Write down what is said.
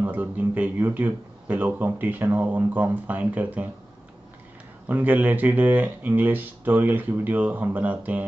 मतलब जिन पे यूट्यूब पे लो कंपटीशन हो उनको हम फाइंड करते हैं। उनके related English tutorial की वीडियो हम बनाते हैं।